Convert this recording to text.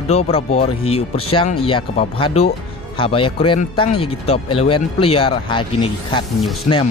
Barabor hi u persyang ya ke bhadu habaya keren tang yagi top 11 player ha kini khat news nem.